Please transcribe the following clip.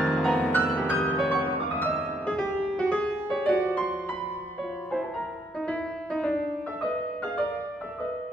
(no speech)